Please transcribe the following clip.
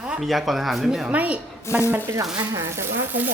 มียาก่อนอาหารด้วยไหมเหรอ ไม่ มันเป็นหลังอาหารแต่ว่าเขาบอก